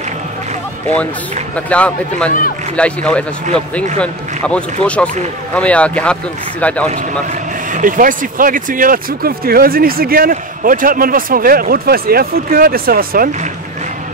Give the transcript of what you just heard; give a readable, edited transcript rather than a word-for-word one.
Und na klar, hätte man vielleicht ihn auch etwas früher bringen können, aber unsere Torchancen haben wir ja gehabt und sie leider auch nicht gemacht. Ich weiß, die Frage zu Ihrer Zukunft, die hören Sie nicht so gerne. Heute hat man was von Rot-Weiß Erfurt gehört. Ist da was dran?